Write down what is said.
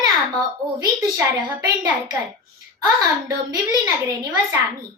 नाम ओवी तुषारः पेंढारकर. अहं डोंबिवली नगरे निवसामि.